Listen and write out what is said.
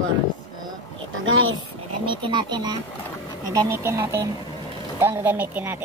So, ito guys, gagamitin natin ha. Gagamitin natin. Ito ang gagamitin natin.